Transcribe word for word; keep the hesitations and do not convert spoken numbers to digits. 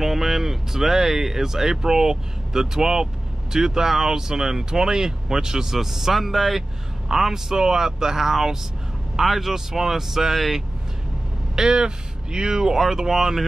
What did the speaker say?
Gentlemen, today is April the twelfth, two thousand twenty, which is a Sunday. I'm still at the house. I just want to say, if you are the one who